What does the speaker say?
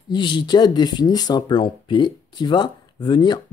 IJK définissent un plan P qui va venir